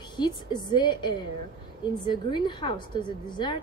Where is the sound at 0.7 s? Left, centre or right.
Centre.